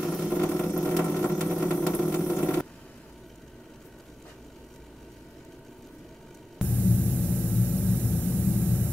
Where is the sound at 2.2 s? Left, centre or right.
Centre.